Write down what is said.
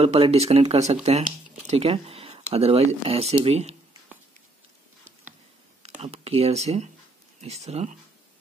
पहले डिस्कनेक्ट कर सकते हैं, ठीक है। अदरवाइज ऐसे भी आप केयर से इस तरह।